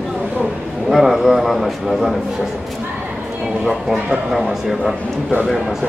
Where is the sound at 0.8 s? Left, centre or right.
Centre.